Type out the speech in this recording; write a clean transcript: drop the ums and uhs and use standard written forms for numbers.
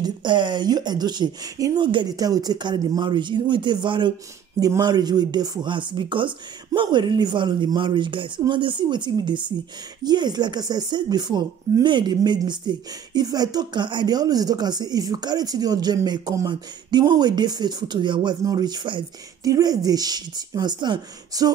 Yul Edochie, e no get the time we take carry the marriage, e no take value the marriage wey dey for house, because man wey really value the marriage, guys. Una dey see wetin me dey see. Yes, like as I said before, men dey make mistake. If I talk am, I dey always dey talk am say if you carry 300 men come out, the one wey dey faithful to their wife no reach five. The rest dey shit. You understand? So.